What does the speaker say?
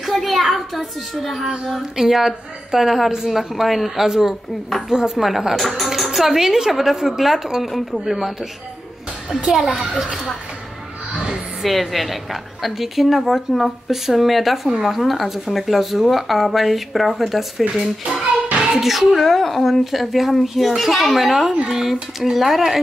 Konnte ja auch, du hast so schöne Haare. Ja, deine Haare sind nach meinen, also du hast meine Haare. Zwar wenig, aber dafür glatt und unproblematisch. Und die alle habe ich gemacht. Sehr, sehr lecker. Die Kinder wollten noch ein bisschen mehr davon machen, also von der Glasur, aber ich brauche das für die Schule und wir haben hier Schokomänner, die leider